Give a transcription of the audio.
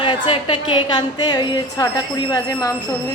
গেছে একটা কেক আনতে, ওই 6টা 20 বাজে, মাম সন্ধ্যে।